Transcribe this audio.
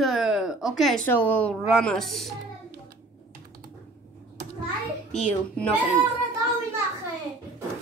Okay, so we'll run us. You, nothing. დავინახე.